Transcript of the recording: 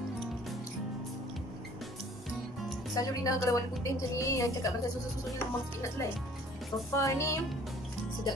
Selalu Rina kalau warna putih macam ni, yang cakap pasal susu-susu ni lemah sikit nak telan. So far ni sedap.